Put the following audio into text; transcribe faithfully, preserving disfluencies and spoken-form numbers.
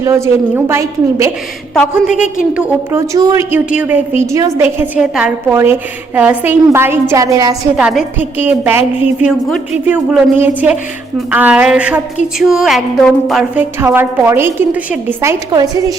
যে new bike নিবে, তখন থেকে কিন্তু ও প্রচুর ইউটিউবে ভিডিওস দেখেছে, তারপরে সেম বাইক যাদের আছে তাদের থেকে bad review, good রিভিউগুলো নিয়েছে, আর সব কিছু একদম পারফেক্ট হওয়ার পরেই কিন্তু সে ডিসাইড করেছে যে।